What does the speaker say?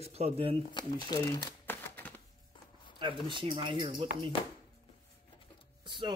It's plugged in. Let me show you. I have the machine right here with me. So.